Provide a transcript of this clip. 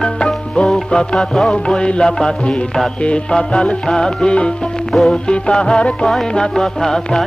বউ কথা কও বইলা পাখি ডাকে সকাল সাঝে, বউ কি তাহার কয় না কথা।